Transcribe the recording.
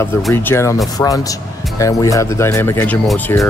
The regen on the front, and we have the dynamic engine modes here.